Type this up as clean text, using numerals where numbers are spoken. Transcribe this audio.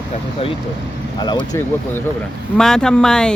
Eso está visto. A las 8 hay hueco de sobra. มาทำไม